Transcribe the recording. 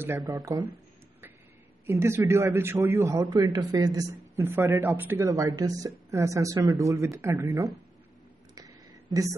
Lab.com. In this video I will show you how to interface this infrared obstacle avoidance sensor module with Arduino. This